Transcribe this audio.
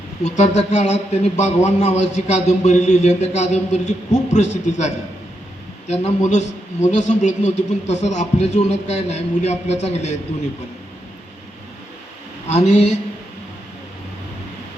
उतरत्या काळात त्यांनी बागवान नावाची कादंबरी लिहिली आणि त्या कादंबरीची खूप प्रसिद्धी झाली. त्यांना मुलं मुलं सांभाळत नव्हती, पण तसंच आपल्या जीवनात काय नाही, मुली आपल्या चांगल्या आहेत दोन्ही पण. आणि.